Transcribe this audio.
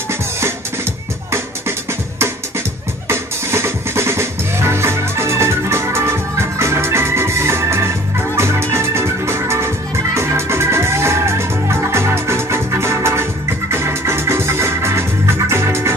(no speech)